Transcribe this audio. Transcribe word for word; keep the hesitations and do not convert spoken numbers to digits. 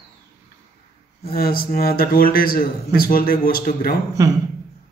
Uh, s- uh, that voltage, uh, this voltage goes to ground. Hmm.